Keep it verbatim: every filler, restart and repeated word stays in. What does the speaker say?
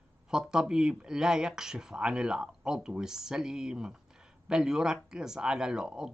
فالطبيب لا يكشف عن العضو السليم، بل يركز على العضو.